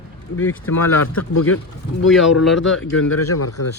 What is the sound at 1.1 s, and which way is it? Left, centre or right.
Speech, left.